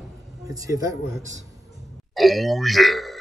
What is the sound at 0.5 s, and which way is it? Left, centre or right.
Speech, centre.